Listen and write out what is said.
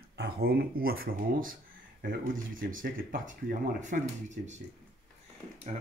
À Rome ou à Florence au XVIIIe siècle, et particulièrement à la fin du XVIIIe siècle.